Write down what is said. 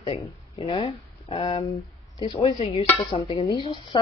You know, there's always a use for something, and these are so